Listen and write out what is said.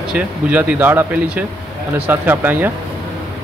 છે, ગુજરાતી દાળ આપેલી છે અને સાથે આપણે અહીંયા.